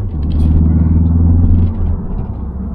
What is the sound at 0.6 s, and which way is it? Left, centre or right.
Vehicle, centre.